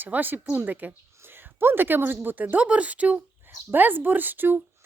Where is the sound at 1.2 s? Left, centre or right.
Right.